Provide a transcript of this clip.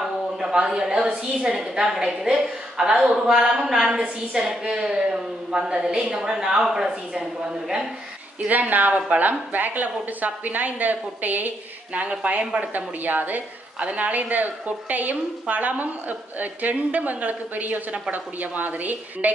போன்ற பகுதிகளில் ஒரு சீசனுக்கு தான் கிடைக்குது. அதாவது ஒரு காலமும் நான் இந்த சீசனுக்கு வந்ததில்லை. இந்த முறை நாவப்பழ சீசனுக்கு வந்திருக்கேன். இதுதான் நாவப்பழம். பேக்கில் போட்டு சப்பினா இந்த கொட்டையை நாங்கள் பயன்படுத்த முடியாது. அதனால இந்த கொட்டையும் பழமும் ரெண்டும் எங்களுக்கு பெரிய யோசனைப்படக்கூடிய மாதிரி.